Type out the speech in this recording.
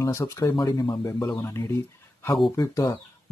Subscribe ಮಾಡಿ ನಿಮ್ಮ ಬೆಂಬಲವನ್ನು ನೀಡಿ ಹಾಗೂ ಉಪಯುಕ್ತ.